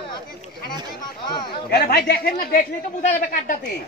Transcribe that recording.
আরে ভাই দেখেন না, দেখলেই তো বোঝা যাবে কাঠটাতে।